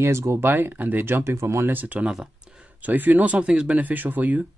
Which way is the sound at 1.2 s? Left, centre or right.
Right.